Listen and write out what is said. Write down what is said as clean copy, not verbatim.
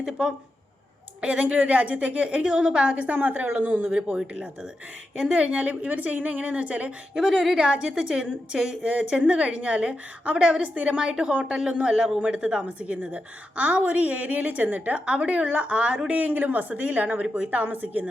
ഇതിപ്പോൾ ഏതെങ്കിലും ഒരു രാജ്യത്തേക്ക്, എനിക്ക് തോന്നുന്നു പാകിസ്ഥാൻ മാത്രമേ ഉള്ളൂ തോന്നുന്നു ഇവർ പോയിട്ടില്ലാത്തത്. എന്ത് കഴിഞ്ഞാലും ഇവർ ചെയ്യുന്നത് എങ്ങനെയാണെന്ന് വെച്ചാൽ, ഇവരൊരു രാജ്യത്ത് ചെന്ന് കഴിഞ്ഞാൽ അവിടെ അവർ സ്ഥിരമായിട്ട് ഹോട്ടലിലൊന്നും അല്ല റൂമെടുത്ത് താമസിക്കുന്നത്. ആ ഒരു ഏരിയയിൽ ചെന്നിട്ട് അവിടെയുള്ള ആരുടെയെങ്കിലും വസതിയിലാണ് അവർ പോയി താമസിക്കുന്നത്.